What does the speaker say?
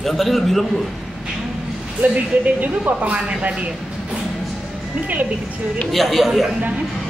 Yang tadi lebih lembut. Lebih gede juga potongannya tadi ya. Ini kayak lebih kecil gitu. Iya. Rendangnya.